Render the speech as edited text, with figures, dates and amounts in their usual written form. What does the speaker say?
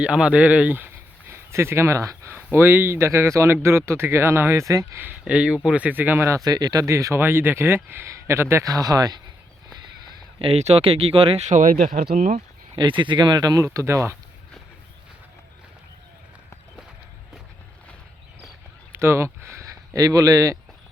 আমাদের এই CC camera ওই দেখা গেছে অনেক দূরত্ব থেকে আনা হয়েছে। এই উপরে সিসি ক্যামেরা আছে, এটা দিয়ে সবাই দেখে, এটা দেখা হয়। এই চকে কি করে সবাই দেখার জন্য এই সিসি ক্যামেরাটা মূলত দেওয়া। তো এই বলে।